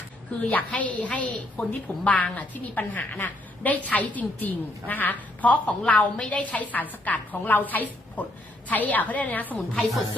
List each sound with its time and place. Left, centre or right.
0.7 s a woman's voice: left
9.6 s speech: centre